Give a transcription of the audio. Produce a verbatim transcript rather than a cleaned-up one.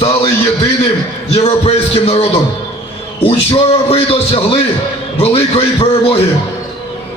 Стали єдиним європейським народом. Учора ми досягли великої перемоги.